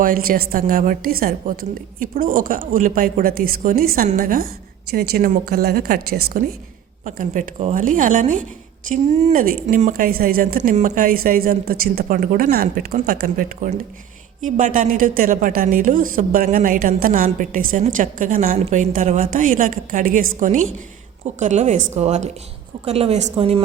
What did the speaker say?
Boil చేస్తాం కాబట్టి సరిపోతుంది. ఇప్పుడు ఒక ఉల్లిపాయ కూడా తీసుకొని సన్నగా చిన్న చిన్న ముక్కల్లాగా కట్ చేసుకొని పక్కన పెట్టుకోవాలి. అలానే చిన్నది నిమ్మకాయ సైజ్ అంత చింతపండు కూడా నానపెట్టుకొని పక్కన పెట్టుకోండి. ఈ బఠానీలు, తెల్ల బఠానీలు శుభ్రంగా నైట్ అంతా నానబెట్టేసాను. చక్కగా నానిపోయిన తర్వాత ఇలా కడిగేసుకొని కుక్కర్లో వేసుకోవాలి. కుక్కర్లో వేసుకొని.